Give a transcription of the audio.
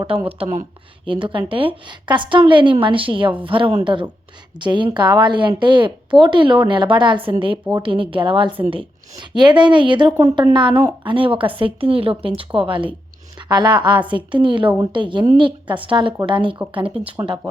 ఉత్తమం. ఎందుకంటే కష్టం లేని మనిషి ఎవ్వరు ఉండరు. జయం కావాలి అంటే పోటీలో నిలబడాల్సిందే, పోటీని గెలవాల్సిందే. ఏదైనా ఎదుర్కొంటున్నాను అనే ఒక శక్తి నీలో పెంచుకోవాలి. అలా ఆ శక్తి నీలో ఉంటే ఎన్ని కష్టాలు కూడా నీకు కనిపించకుండా పోతాయి.